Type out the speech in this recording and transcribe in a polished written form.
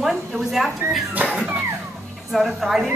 It was after, it was on a Friday.